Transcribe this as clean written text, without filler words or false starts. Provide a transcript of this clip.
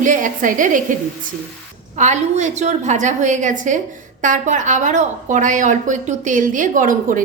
তুলে এক সাইডে রেখে দিচ্ছি। আলু এঁচোড় ভাজা হয়ে গেছে। তারপর আবারও কড়াইয়ে অল্প একটু তেল দিয়ে গরম করে।